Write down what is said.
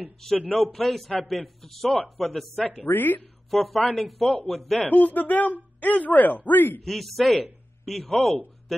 Should no place have been sought for the second. Read. For finding fault with them. Who's the them? Israel. Read. He saith, Behold, the